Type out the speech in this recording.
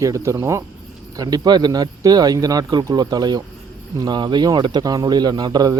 எடுத்துடணும். கண்டிப்பாக இது நட்டு 5 நாட்களுக்குள்ளே தலையும். நான் அதையும் அடுத்த காணொலியில் நடுறது.